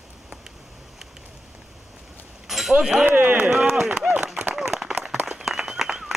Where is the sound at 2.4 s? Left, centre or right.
Centre.